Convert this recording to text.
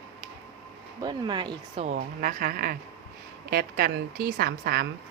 เบิ้ลมาอีก2นะคะอ่ะ แอดกันที่33